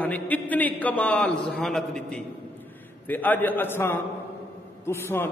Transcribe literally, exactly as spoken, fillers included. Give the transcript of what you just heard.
ने इतनी कमाल जहानत दी। ते अज असां तुसां।